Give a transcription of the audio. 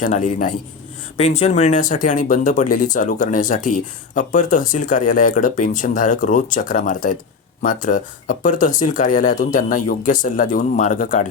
आलेली नाही. पेन्शन मिळण्यासाठी आणि बंद पडलेली चालू करण्यासाठी अप्पर तहसील कार्यालयाकडे पेन्शनधारक रोज चकरा मारतायत. मात्र अप्पर तहसील कार्यालयातून त्यांना योग्य सल्ला देऊन मार्ग काढला.